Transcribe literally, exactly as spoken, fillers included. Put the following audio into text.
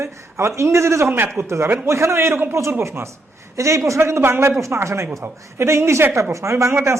আবার ইংরেজিতে যখন ম্যাথ করতে যাবেন, ওইখানেও এইরকম প্রচুর প্রশ্ন আছে। এই যে এই প্রশ্নটা কিন্তু বাংলায় প্রশ্ন আসে নাই কোথাও, এটা ইংলিশে একটা প্রশ্ন, আমি বাংলা।